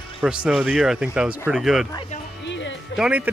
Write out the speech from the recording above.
First snow of the year, I think that was pretty good. I don't eat it. Don't eat the